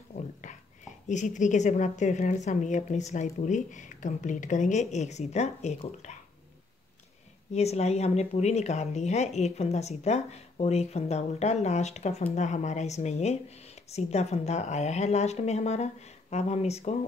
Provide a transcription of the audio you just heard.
उल्टा। इसी तरीके से बनाते हुए फ्रेंड्स हम ये अपनी सिलाई पूरी कंप्लीट करेंगे, एक सीधा एक उल्टा। ये सिलाई हमने पूरी निकाल ली है, एक फंदा सीधा और एक फंदा उल्टा। लास्ट का फंदा हमारा इसमें ये सीधा फंदा आया है लास्ट में हमारा। अब हम इसको